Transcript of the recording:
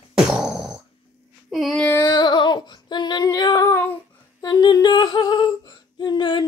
No, no, no, no, no, no, no, no, no.